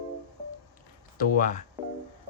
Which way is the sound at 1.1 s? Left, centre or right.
Left.